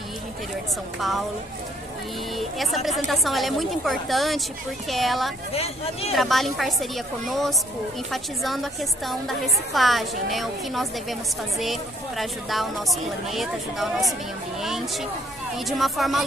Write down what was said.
Do interior de São Paulo. E essa apresentação ela é muito importante porque ela trabalha em parceria conosco, enfatizando a questão da reciclagem, né? O que nós devemos fazer para ajudar o nosso planeta, ajudar o nosso meio ambiente e de uma forma